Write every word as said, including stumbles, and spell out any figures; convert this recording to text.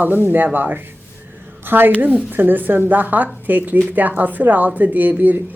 Ne var? Hayrın tınısında hak teklikte hasır altı diye bir